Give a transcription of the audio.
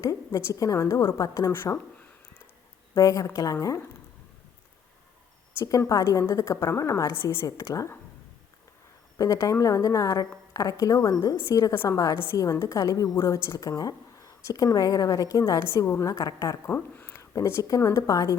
இந்த சிக்கனை வந்து ஒரு 10 நிமிஷம் வேக வைக்கலாங்க. சிக்கன் பாதி வெந்ததுக்கப்புறமா நம்ம அரிசியை சேர்த்துக்கலாம். இப்போ இந்த டைமில் வந்து நான் அரை கிலோ வந்து சீரக சம்பா அரிசியை வந்து கழுவி ஊற வச்சுருக்கேங்க. சிக்கன் வேகிற வரைக்கும் இந்த அரிசி ஊறினா கரெக்டாக இருக்கும். இப்போ இந்த சிக்கன் வந்து பாதி